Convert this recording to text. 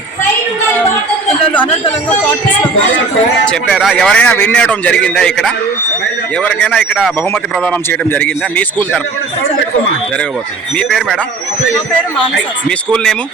పిల్లలు అనర్గళంగా 40 శ్లోకాలు చెప్పారా? ఎవరైనా విన్ అవ్వడం జరిగిందా ఇక్కడ? ఎవరికైనా ఇక్కడ బహుమతి ప్రదానం చేయడం జరిగిందా మీ స్కూల్ తరఫున? జరగబోతుంది. మీ పేరు మేడం? నా పేరు మానస. మీ స్కూల్ నేము?